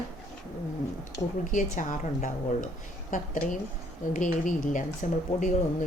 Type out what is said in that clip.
കുറുകിയ ചാറുണ്ടാവുള്ളൂ. അപ്പം അത്രയും ഗ്രേവി ഇല്ല, എന്ന് വെച്ചാൽ നമ്മൾ പൊടികളൊന്നും.